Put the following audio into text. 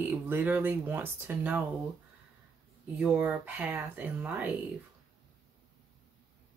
Literally wants to know your path in life.